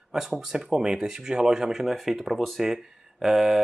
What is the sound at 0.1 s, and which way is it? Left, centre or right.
Speech, centre.